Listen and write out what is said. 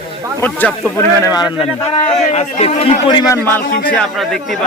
পর্যাপ্ত পরিমাণে মাল আমদানি। আজকে কি পরিমাণ মাল কিনছে আপনারা দেখতেই।